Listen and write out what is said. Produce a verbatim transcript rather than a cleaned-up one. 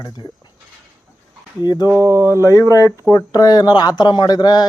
ಮಾಡಿದ್ವಿ. ಇದು live right ಕೊಟ್ಟರೆ, ಏನಾರು ಆ ಥರ ಮಾಡಿದರೆ.